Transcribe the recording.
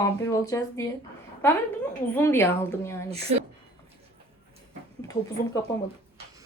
Vampir olacağız diye. Ben bunu uzun diye aldım yani. Şu topuzumu kapamadım.